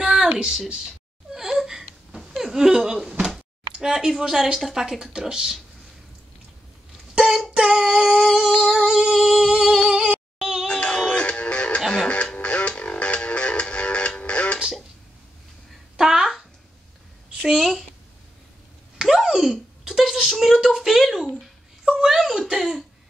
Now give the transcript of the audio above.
Análises. E vou usar esta faca que trouxe. É o meu. Tá? Sim? Não! Tu tens de assumir o teu filho! Eu amo-te!